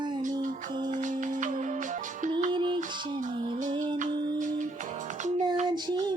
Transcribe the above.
నీకే. నిరీక్షణ లేని నా.